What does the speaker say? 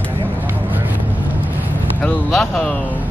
Hello.